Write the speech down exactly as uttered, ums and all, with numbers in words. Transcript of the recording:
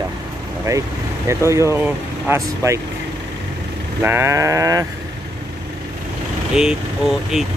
Okay? Ito yung Asbike na eight oh eight.